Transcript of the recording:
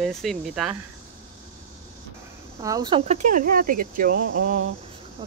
왼수입니다. 우선 커팅을 해야 되겠죠.